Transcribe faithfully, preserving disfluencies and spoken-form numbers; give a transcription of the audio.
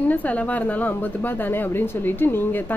சின்ன செலவாக இருந்தாலும் ஐம்பது ரூபாய் தானே அப்படின்னு சொல்லிட்டு நீங்கள்.